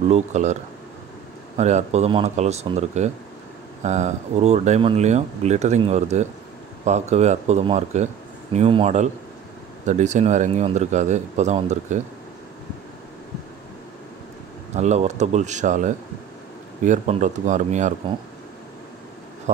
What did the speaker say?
Blue colour மாதிரி அற்புதமான colours வந்திருக்கு. ஒரு ஒரு டைமண்ட்லேயும் கிளிட்டரிங் வருது. பார்க்கவே அற்புதமாக இருக்குது. New model. இந்த டிசைன் வேறு எங்கேயும் வந்திருக்காது, இப்போ தான் வந்திருக்கு. நல்ல ஒர்த்தபுள் ஷாலு, வியர் பண்ணுறதுக்கும் அருமையாக இருக்கும்.